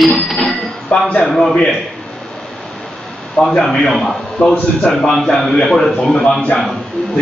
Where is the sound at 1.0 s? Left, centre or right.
Left.